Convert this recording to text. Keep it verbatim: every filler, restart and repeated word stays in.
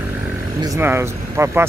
Не знаю, по